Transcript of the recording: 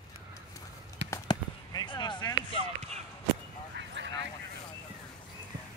Makes no sense. Dead. And I want to do it.